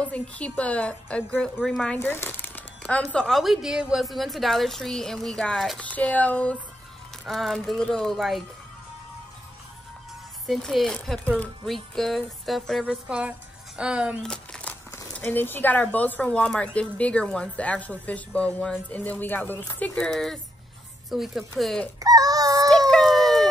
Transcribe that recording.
And keep a good reminder. So all we did was we went to Dollar Tree and we got shells, the little like scented paprika stuff, whatever it's called. And then she got our bowls from Walmart, the bigger ones, the actual fish bowl ones. And then we got little stickers so we could put stickers.